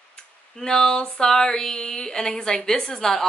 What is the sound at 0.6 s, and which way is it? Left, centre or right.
Speech, centre.